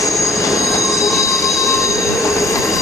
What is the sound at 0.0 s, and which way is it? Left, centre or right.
Train wheels squealing, left.